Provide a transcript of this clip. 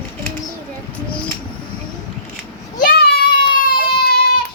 22, 23, 24.